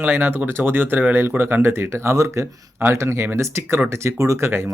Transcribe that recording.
അതിനകത്ത് കുറച്ച് ചോദ്യോത്തര വേളയിൽ കൂടെ കണ്ടെത്തിയിട്ട് അവർക്ക് ആൾട്ടൻഹേമിന്റെ സ്റ്റിക്കർ ഒട്ടിച്ച് കുടുക്ക കൈമാറി.